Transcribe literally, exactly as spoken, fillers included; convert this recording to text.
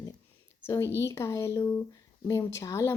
So ఈ కాయలు మేము చాలా.